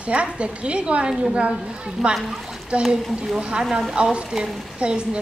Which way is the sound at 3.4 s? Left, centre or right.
Right.